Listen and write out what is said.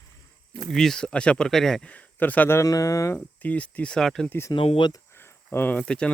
20 अशा प्रकारे आहे. तर साधारण 30, 30 60 आणि 30 90 त्याच्यानंतर.